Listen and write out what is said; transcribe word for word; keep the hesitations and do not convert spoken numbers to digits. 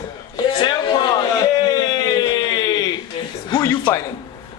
Southpaw, yay! Who are you fighting?